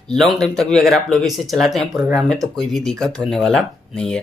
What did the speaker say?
Long time तक भी अगर आप लोग इसे चलाते हैं प्रोग्राम में तो कोई भी दिक्कत होने वाला नहीं है।